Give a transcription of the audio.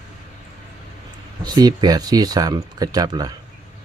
48 43 กระจับล่ะ